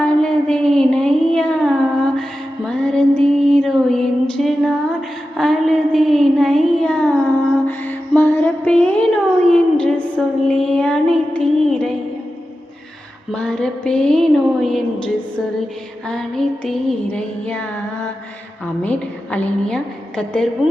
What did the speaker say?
அழுதேன் ஐயா, மறந்தீரோ என்று நான் அழுதேன் ஐயா, மறப்பேனோ என்று சொல்லி அணைத்தீரையா, மறப்பேனோ என்று சொல்லி அணைத்தீரையா. ஆமேன். அல்லேலூயா. கர்த்தர்.